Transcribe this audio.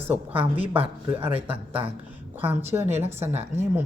สบความวิบัติหรืออะไรต่างๆ ความเชื่อในลักษณะแง่มุม